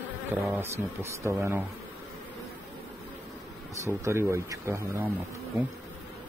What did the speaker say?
Krásně postaveno. A jsou tady vajíčka, hledám matku.